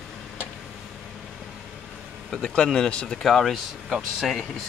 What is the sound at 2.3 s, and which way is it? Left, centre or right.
Speech, centre.